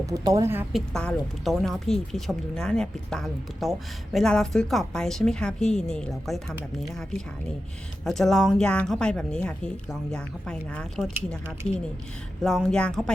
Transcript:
ปู่โต๊ะนะคะ ปิดตาหลวงปู่โต๊ะเนาะพี่พี่ชมดูนะเนี่ยปิดตาหลวงปู่โต๊ะเวลาเราซื้อกรอบไปใช่ไหมคะพี่นี่เราก็จะทำแบบนี้นะคะ พี่ขานี่ เราจะลองยางเข้าไปแบบนี้ค่ะพี่ลองยางเข้าไปนะ โทษทีนะคะ พี่นี่ลองยางเข้าไป